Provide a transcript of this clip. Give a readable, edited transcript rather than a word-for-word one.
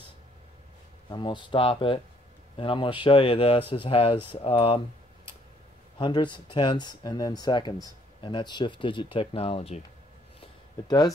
I'm going to stop it, and I'm going to show you this. This has hundredths, tenths, and then seconds, and that's Shiftdigit technology. It does